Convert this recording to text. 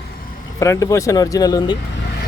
Front portion original ఉంది.